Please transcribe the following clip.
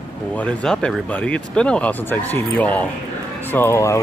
What is up, everybody? It's been a while since I've seen you all. So I